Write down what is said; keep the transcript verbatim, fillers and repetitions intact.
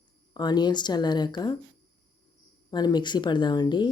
Onions చల్లారాక మనం mixie పడదామండి.